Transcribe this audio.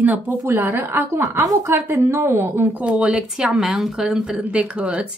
Populară. Acum, am o carte nouă în colecția mea încă de cărți.